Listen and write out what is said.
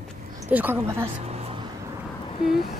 There's a car going by fast.